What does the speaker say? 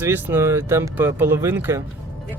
Звісно, темп половинки.